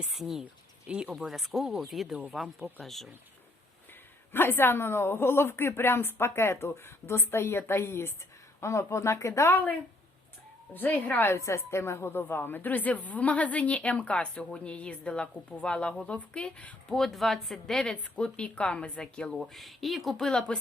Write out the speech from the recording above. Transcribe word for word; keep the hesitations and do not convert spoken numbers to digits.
Сніг. І обов'язково відео вам покажу. Майсян воно головки прям з пакету достає та їсть. Воно понакидали. Вже й граються з тими головами. Друзі, в магазині М К сьогодні їздила, купувала головки по двадцять дев'ять з копійками за кіло. І купила по